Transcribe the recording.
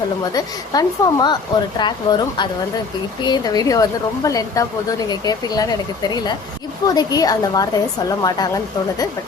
சொல்லும்போது கன்ஃபார்மாக ஒரு ட்ராக் வரும். அது வந்து இப்பயே இந்த வீடியோ வந்து ரொம்ப லென்த்தாக போதும், நீங்கள் கேட்பீங்களான்னு எனக்கு தெரியல. இப்போதைக்கு அந்த வார்த்தையை சொல்ல மாட்டாங்கன்னு தோணுது. பட்